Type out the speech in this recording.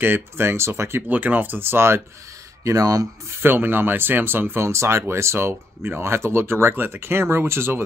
thing, so if I keep looking off to the side, you know, I'm filming on my Samsung phone sideways, so, you know, I have to look directly at the camera, which is over